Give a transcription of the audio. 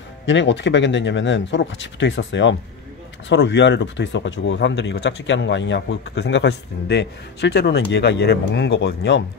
얘네가 어떻게 발견됐냐면은 서로 같이 붙어 있었어요. 서로 위아래로 붙어 있어가지고 사람들이 이거 짝짓기 하는 거 아니냐고 생각할 수도 있는데, 실제로는 얘가 얘를 먹는 거거든요.